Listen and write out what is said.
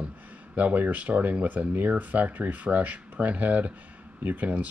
That way you're starting with a near factory fresh printhead. You can